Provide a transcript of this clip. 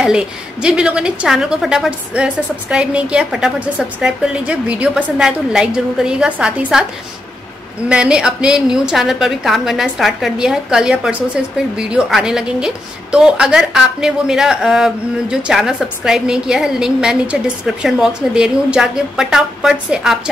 पहले जिन भी लोगों ने चैनल को फटाफट से सब्सक्राइब नहीं किया, फटाफट से सब्सक्राइब कर लीजिए। वीडियो पसंद आए तो लाइक जरूर करिएगा। साथ ही साथ मैंने अपने न्यू चैनल पर भी काम करना स्टार्ट कर दिया है, कल या परसों से इस पर वीडियो आने लगेंगे। तो अगर आपने वो मेरा जो चैनल सब्सक्राइब नहीं किया है, लिंक मैं नीचे डिस्क्रिप्शन बॉक्स में दे रही हूँ, जाके फटाफट से आप।